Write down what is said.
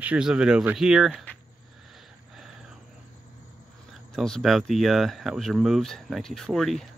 Pictures of it over here. Tells about the how it was removed, 1940.